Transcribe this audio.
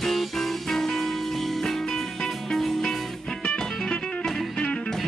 (no speech)